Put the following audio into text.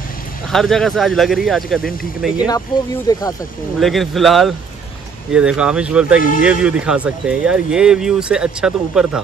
हर जगह से आज लग रही है, आज का दिन ठीक नहीं है। आप वो व्यू दिखा सकते हैं, लेकिन फिलहाल ये देखो आमिश बोलता है कि ये व्यू दिखा सकते हैं। यार ये व्यू से अच्छा तो ऊपर था।